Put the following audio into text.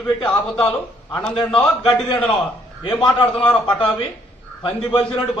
పెట్టి అబద్ధాలు, అన్నం తింటున్నావా గడ్డి తింటున్నావా, ఏం మాట్లాడుతున్నారో పట్టాభి? పంది బలిసినట్టు.